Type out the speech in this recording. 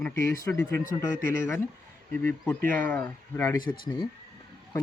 Taste difference ఉంటుందో తెలియదు కానీ ఇవి పొట్టి రాడిష్ వచ్చినాయి.